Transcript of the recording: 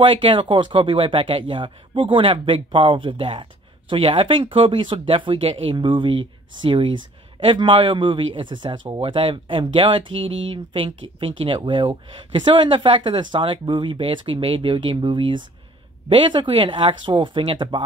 Like, and of course, Kirby right back at ya. We're going to have big problems with that. So yeah, I think Kirby should definitely get a movie series if Mario movie is successful, which I am guaranteed thinking it will. Considering the fact that the Sonic movie basically made video game movies basically an actual thing at the